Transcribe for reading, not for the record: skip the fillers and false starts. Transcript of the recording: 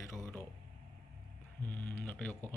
いろいろ。なんか横